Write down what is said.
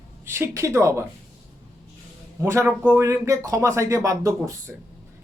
শিক্ষিত আবার মোশাররফ করিমকে ক্ষমা চাইতে বাধ্য করছে।